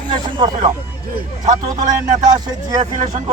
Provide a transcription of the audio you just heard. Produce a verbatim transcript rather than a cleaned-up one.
Election করছিল, ছাত্র দলের নেতা সে জিএস ইলেকশন।